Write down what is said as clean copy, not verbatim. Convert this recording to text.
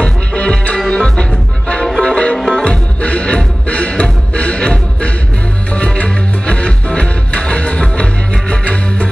(no speech)